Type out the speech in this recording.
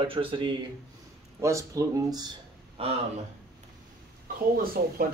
Electricity, less pollutants. Coal is so plentiful.